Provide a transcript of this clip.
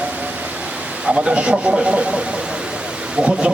আমাদের সকলের মুখোজ্জ্বল।